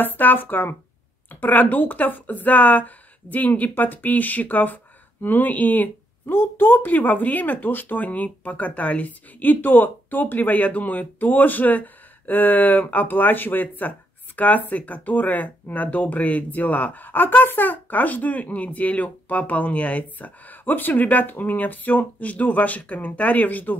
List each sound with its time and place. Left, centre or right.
0.0 s speech: left